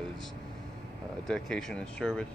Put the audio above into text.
Dedication and service.